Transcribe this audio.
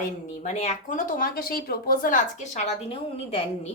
মানে এখনও তোমাকে সেই প্রপোজাল আজকে সারাদিনেও উনি দেননি।